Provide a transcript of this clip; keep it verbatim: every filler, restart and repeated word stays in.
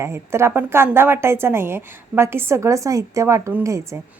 आहेत. तर आपण कांदा वाटायचा नाही आहे, बाकी सगळं साहित्य वाटून घ्यायचं आहे.